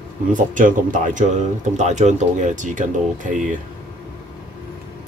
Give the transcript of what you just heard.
50張咁大張，咁大張到嘅紙巾都 OK 嘅。